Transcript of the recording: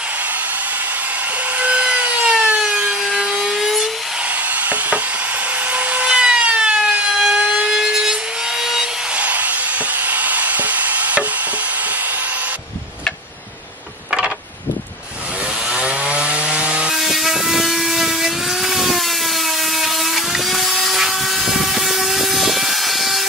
(no speech)